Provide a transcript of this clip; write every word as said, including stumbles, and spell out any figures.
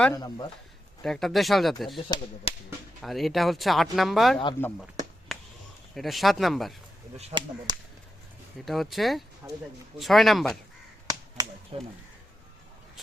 ছয় নাম্বার। এটা একটা দেশাল জাতের। দেশাল জাতের। আর এটা হচ্ছে আট নাম্বার। আট নাম্বার। এটা সাত নাম্বার। এটা সাত নাম্বার। এটা হচ্ছে ছয় নাম্বার। হ্যাঁ ভাই, ছয় নাম্বার।